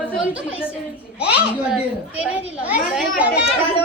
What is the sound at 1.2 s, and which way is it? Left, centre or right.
A child's voice, centre.